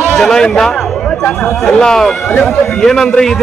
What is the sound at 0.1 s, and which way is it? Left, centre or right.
Speech, centre.